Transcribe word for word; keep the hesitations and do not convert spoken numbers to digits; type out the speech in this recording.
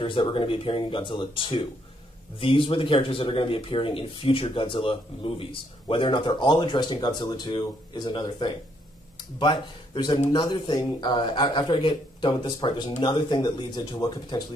That were gonna be appearing in Godzilla two. These were the characters that are gonna be appearing in future Godzilla movies. Whether or not they're all addressed in Godzilla two is another thing. But there's another thing, uh, after I get done with this part, there's another thing that leads into what could potentially